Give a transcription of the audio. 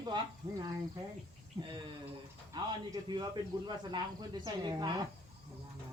บ่ นี่ไงแพง เออ เอา อันนี้ก็ถือว่าเป็นบุญวาสนาของเพิ่นได้ใช้เหล็กหนา